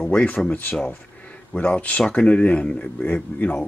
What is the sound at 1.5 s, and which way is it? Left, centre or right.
Speech, left.